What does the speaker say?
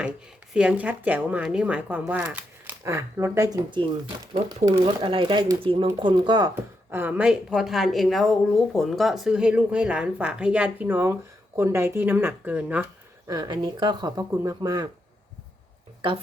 เสียงชัดแจ๋วมานี่หมายความว่า ลดได้จริงๆ ลดพุงลดอะไรได้จริงๆ บางคนก็ ไม่พอทานเองแล้วรู้ผลก็ซื้อให้ลูกให้หลานฝากให้ญาติพี่น้องคนใดที่น้ำหนักเกินเนาะอันนี้ก็ขอบพระคุณมากๆกา